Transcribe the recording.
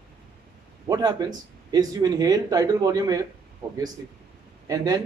What happens is you inhale tidal volume air, obviously, and then